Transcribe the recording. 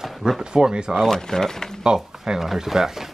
Rip it for me, so I like that. Oh, hang on, here's the back.